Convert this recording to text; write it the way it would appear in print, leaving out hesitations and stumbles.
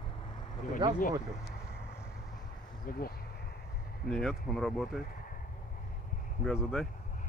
Давай, не глохни. Заглох. Нет, он работает. Газу дай.